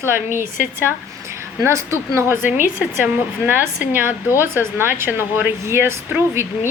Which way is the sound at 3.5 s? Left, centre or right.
Right.